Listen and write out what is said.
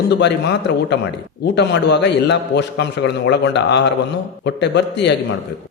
ಒಂದು ಬಾರಿ ಮಾತ್ರ ಊಟ ಮಾಡಿ. ಊಟ ಮಾಡುವಾಗ ಎಲ್ಲ ಪೋಷಕಾಂಶಗಳನ್ನು ಒಳಗೊಂಡ ಆಹಾರವನ್ನು ಹೊಟ್ಟೆ ಭರ್ತಿಯಾಗಿ ಮಾಡಬೇಕು.